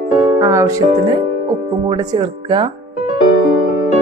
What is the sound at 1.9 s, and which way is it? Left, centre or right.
Speech, centre.